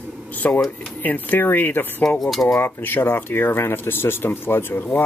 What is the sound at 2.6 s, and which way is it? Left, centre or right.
Speech, left.